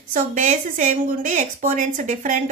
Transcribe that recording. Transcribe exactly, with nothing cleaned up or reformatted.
So base same ఉండి exponents different.